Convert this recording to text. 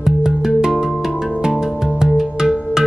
(no speech)